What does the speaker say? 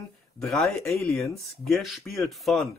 Drei Aliens, gespielt von